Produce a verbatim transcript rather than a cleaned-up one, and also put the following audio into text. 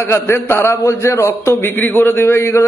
এলাকাতে, তারা বলছে রক্ত বিক্রি করে দেবে।